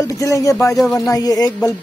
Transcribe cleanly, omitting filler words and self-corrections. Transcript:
चलेंगे बाय, वरना ये एक बल्ब।